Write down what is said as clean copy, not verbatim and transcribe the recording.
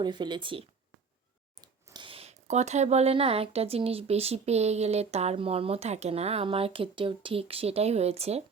করে ফেলেছি। কথায় বলে না, একটা জিনিস বেশি পেয়ে গেলে তার মর্ম থাকে না, আমার ক্ষেত্রেও ঠিক সেটাই হয়েছে।